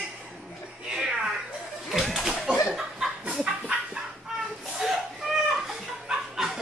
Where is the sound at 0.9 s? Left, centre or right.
Centre.